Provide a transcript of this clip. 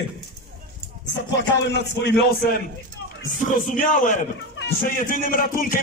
Zapłakałem nad swoim losem. Zrozumiałem, że jedynym ratunkiem